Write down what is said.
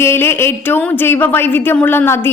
ഇന്ത്യയിലെ ഏറ്റവും ജൈവ വൈവിധ്യമുള്ള നദി.